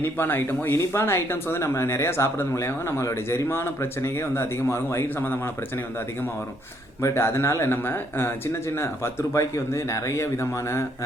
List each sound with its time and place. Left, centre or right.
0.0 s speech: left
7.1 s speech: left
9.3 s speech: left